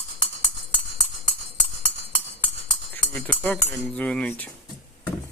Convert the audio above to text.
Чуєте так, як дзвенить?